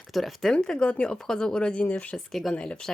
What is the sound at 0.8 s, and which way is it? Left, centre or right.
Speech, left.